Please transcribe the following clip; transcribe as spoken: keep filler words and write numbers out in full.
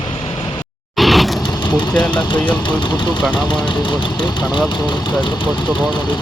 ಮುಂಚೆ ಎಲ್ಲ ಕೈಯಲ್ಲಿ ಕುಯ್ದ್ಬಿಟ್ಟು ಕಣ ಮಾಡಿ ಫಸ್ಟು ಕಣದಲ್ಲಿ ತುಣಿಸ್ತಾ ಇದ್ರು. First road.